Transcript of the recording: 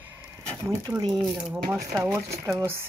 Muito linda. Eu vou mostrar outros pra vocês.